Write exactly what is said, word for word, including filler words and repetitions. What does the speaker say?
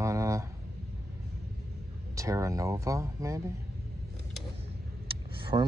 Terra Nova, maybe?